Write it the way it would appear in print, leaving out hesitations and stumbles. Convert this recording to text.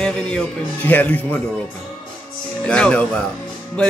Have any open. She had at least one door open that I know about. But